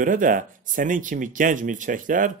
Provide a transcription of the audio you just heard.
Görə də sənin kimi gənc milçəklər.